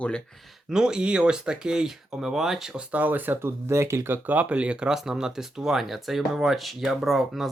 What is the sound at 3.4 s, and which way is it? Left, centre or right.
Speech, right.